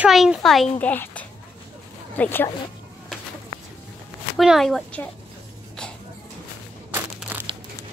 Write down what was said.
Try and find it. Like, when I watch it.